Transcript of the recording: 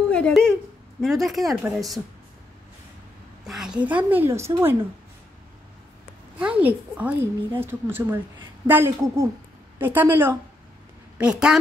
Me lo tenés que dar para eso. Dale, dámelo, sé bueno. Dale. Ay, mira esto cómo se mueve. Dale, Cucú. Préstamelo. Préstamelo.